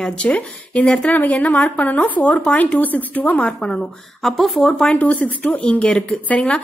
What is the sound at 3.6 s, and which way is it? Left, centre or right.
Speech, centre.